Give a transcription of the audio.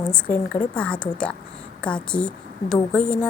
स्क्रीनकडे पाहत होत्या. काकी, दोघं येणार.